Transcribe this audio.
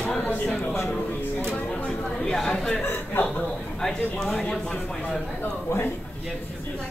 Yeah, I did 1.7. What? Yeah.